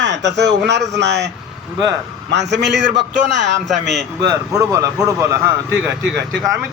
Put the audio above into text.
तसं होणारच नाही. बर. माणसं मेली जर बघतो ना आमचा आम्ही. बर, पुढं बोला, पुढं बोला. हां, ठीक आहे, ठीक आहे, ठीक आहे. आम्ही.